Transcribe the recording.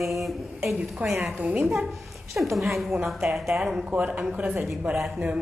Együtt kajáltunk, minden, és nem tudom, hány hónap telt el, amikor az egyik barátnőm